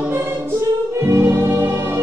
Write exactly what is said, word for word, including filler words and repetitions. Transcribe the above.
Meant to be.